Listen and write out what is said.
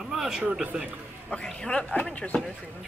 I'm not sure what to think. Okay, you know what? I'm interested in seeing.